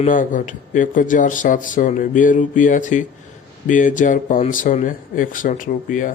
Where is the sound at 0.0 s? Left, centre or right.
Left.